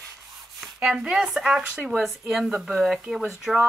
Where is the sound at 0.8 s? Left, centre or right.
Centre.